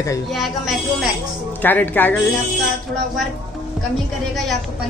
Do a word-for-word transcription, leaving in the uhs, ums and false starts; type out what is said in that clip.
ये आएगा माइक्रोमैक्स। क्या रेट का आएगा ये? आपका थोड़ा वर्क कम ही करेगा, ये आपको।